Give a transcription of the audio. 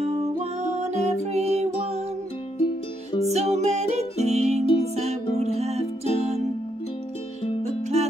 One, everyone. So many things I would have done, but class.